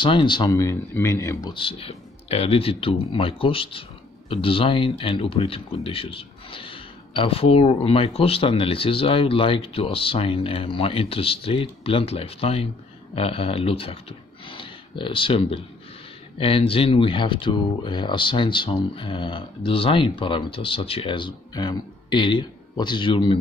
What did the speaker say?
Assign some main inputs related to my cost, design, and operating conditions. For my cost analysis, I would like to assign my interest rate, plant lifetime, load factor. Simple. And then we have to assign some design parameters such as area, what is your